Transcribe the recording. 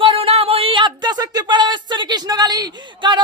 করুণাময়ী আদ্যাশক্তি পরমেশ্বরী কৃষ্ণকালী। কারণ।